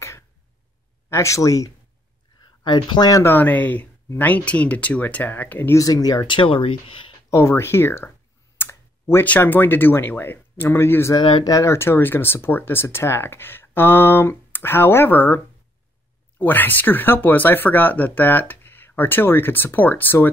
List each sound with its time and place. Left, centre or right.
1.1 s speech: left
2.7 s speech: left
3.3 s speech: left
5.8 s speech: left
7.2 s speech: left
8.5 s clicking: left
9.2 s speech: left
11.1 s speech: left
11.6 s speech: left